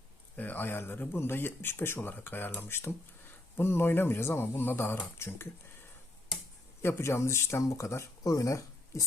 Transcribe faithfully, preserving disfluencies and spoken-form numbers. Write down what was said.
E, ayarları. Bunu da yetmiş beş olarak ayarlamıştım. Bununla oynamayacağız ama bununla daha rahat çünkü. Yapacağımız işlem bu kadar. Oyuna.